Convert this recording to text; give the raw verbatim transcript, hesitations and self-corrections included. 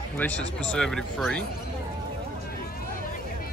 At least it's preservative free.